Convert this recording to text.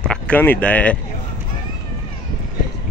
Pra Canindé.